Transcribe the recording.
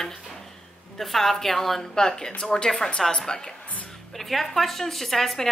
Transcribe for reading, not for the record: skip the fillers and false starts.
The 5-gallon buckets or different size buckets. But if you have questions, just ask me.